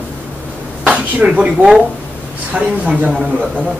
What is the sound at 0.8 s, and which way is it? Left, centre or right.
Speech, right.